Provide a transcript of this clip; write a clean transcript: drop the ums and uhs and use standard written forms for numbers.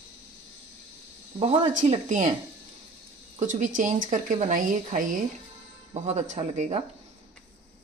बहुत अच्छी लगती हैं। कुछ भी चेंज करके बनाइए, खाइए, बहुत अच्छा लगेगा।